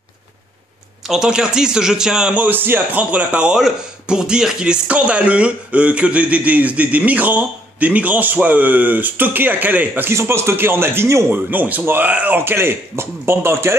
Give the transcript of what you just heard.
En tant qu'artiste, je tiens moi aussi à prendre la parole pour dire qu'il est scandaleux que des migrants soient stockés à Calais. Parce qu'ils sont pas stockés en Avignon, eux. Non, ils sont en Calais. Bande dans Calais.